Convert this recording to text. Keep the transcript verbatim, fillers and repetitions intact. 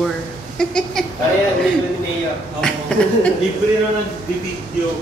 Ayan, libre ni Mayor. Oo. Libre na nag-video.